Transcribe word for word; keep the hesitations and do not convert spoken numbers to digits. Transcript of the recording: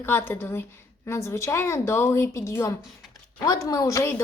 До них надзвичайно довгий підйом. От ми вже й до.